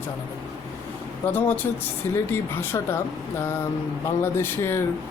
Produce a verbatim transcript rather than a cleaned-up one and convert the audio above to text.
জানাবেন। প্রথম হচ্ছে, সিলেটি ভাষাটা বাংলাদেশের।